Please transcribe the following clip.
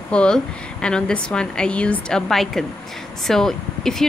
pearl, and on this one I used a bicone. So if you